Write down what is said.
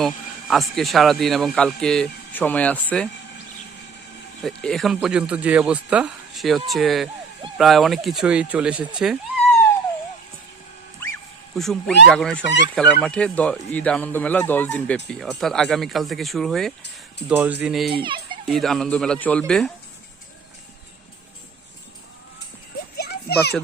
আজকে সারাদিন এবং কালকে সময় আসছে। এখন পর্যন্ত যে অবস্থা সে হচ্ছে প্রায় অনেক কিছুই চলে এসেছে। কুসুমপুর জাগরণী সংসদ খেলার মাঠে ঈদ আনন্দ মেলা 10 দিন ব্যাপী, অর্থাৎ আগামীকাল থেকে শুরু হয়ে 10 দিন এই ঈদ আনন্দ মেলা চলবে। বাচ্চাদের।